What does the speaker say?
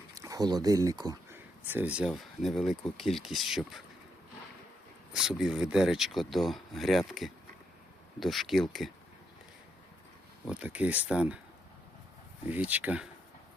В холодильнику. Це взяв невелику кількість, щоб собі в відеречко до грядки, до шкілки. Отакий стан вічка.